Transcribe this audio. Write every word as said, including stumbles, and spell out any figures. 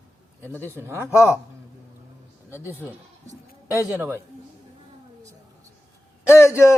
এনে দিছুন, হ্যাঁ। হ্যাঁ। এনে দিছুন, এই যে না ভাই। এই যে।